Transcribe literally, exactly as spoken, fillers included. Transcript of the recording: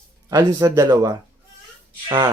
Alin sa dalawa? Ah.